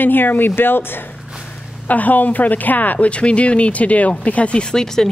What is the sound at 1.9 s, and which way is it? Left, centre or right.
Speech, left.